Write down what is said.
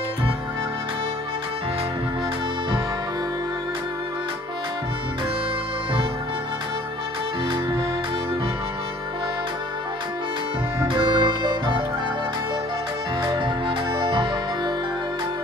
(no speech)